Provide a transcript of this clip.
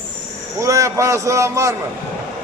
Buraya parası olan var mı?